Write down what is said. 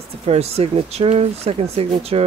The first signature, second signature.